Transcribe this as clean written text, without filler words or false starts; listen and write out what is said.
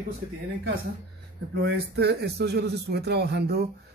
Que tienen en casa. Por ejemplo, estos yo los estuve trabajando.